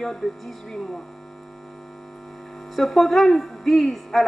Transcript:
De 18 mois. Ce programme vise à